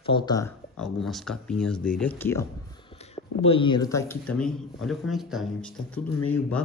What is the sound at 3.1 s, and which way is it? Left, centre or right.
A man's voice, centre.